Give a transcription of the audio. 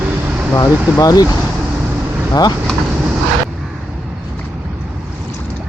बारीक ते बारीक. हा.